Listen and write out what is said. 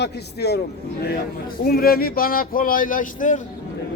İstiyorum. Umremi bana kolaylaştır.